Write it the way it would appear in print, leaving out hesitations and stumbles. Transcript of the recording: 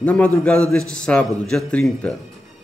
Na madrugada deste sábado, dia 30.